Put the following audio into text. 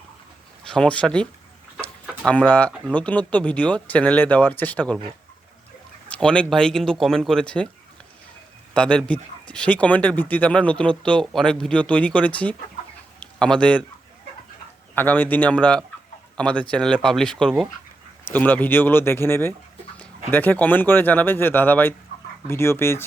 সমস্যাটি আমরা নতুনত্ব ভিডিও চ্যানেলে দেওয়ার চেষ্টা করব। অনেক ভাই কিন্তু কমেন্ট করেছে, তাদের সেই কমেন্টের ভিত্তিতে আমরা নতুনত্ব অনেক ভিডিও তৈরি করেছি। আমাদের আগামী দিনে আমরা আমাদের চ্যানেলে পাবলিশ করব। তোমরা ভিডিওগুলো দেখে নেবে, দেখে কমেন্ট করে জানাবে যে দাদাভাই ভিডিও পেয়েছি।